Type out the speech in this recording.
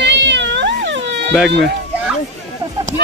Bag में।